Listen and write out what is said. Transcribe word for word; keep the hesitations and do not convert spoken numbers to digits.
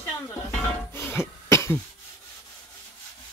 Echando las tortillas.